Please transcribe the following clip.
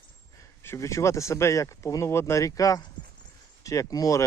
Щоб відчувати себе як повноводна ріка чи як море.